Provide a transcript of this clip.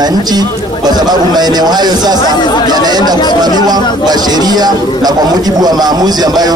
Wananchi, kwa sababu maeneo hayo sasa yanaenda kusimamiwa kwa sheria na kwa mujibu wa maamuzi ambayo.